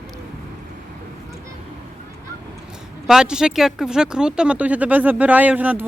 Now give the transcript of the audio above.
Бачиш, як вже круто, матуся тебе забирає вже на.